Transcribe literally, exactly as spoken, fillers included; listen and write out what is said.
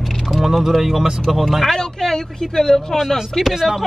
Come on, don't do that. You gonna mess up the whole night. I don't care. You can keep your little condoms. Keep your little